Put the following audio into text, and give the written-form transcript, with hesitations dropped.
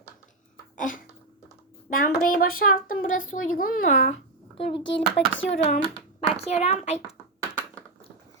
Ben burayı boşalttım. Burası uygun mu? Dur bir gelip bakıyorum. Bakıyorum. Ay.